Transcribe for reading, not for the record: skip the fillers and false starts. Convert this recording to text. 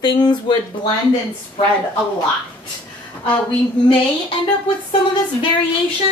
Things would blend and spread a lot. We may end up with some of this variation.